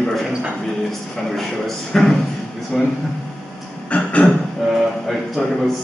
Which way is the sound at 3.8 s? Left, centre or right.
Left.